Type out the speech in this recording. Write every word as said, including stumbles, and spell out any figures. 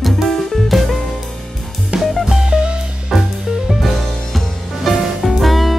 (no speech)